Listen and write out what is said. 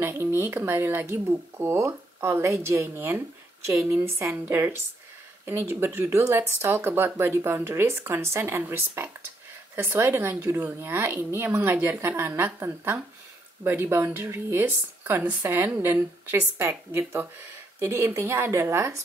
Nah, ini kembali lagi buku oleh Jayneen Sanders. Ini berjudul Let's Talk About Body Boundaries, Consent and Respect. Sesuai dengan judulnya, ini yang mengajarkan anak tentang body boundaries, consent, dan respect gitu. Jadi intinya adalah